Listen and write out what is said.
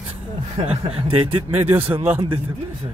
Tehdit mi ediyorsun lan dedim. Ciddi misin?